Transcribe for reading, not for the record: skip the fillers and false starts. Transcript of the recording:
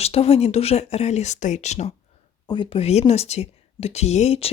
Влаштовані дуже реалістично, у відповідності до тієї чи